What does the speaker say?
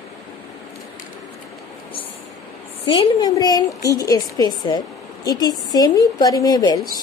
Cell membrane is special. It is semi-permeable.